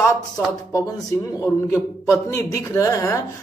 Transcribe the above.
साथ साथ पवन सिंह और उनके पत्नी दिख रहे हैं।